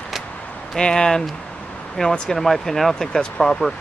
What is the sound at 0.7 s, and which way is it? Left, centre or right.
Speech, centre.